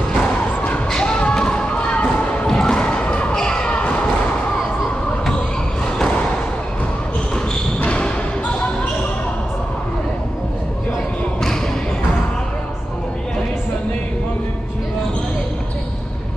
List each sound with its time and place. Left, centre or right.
0.8 s basketball bounce: centre
2.4 s thump: centre
3.5 s basketball bounce: left
7.8 s basketball bounce: left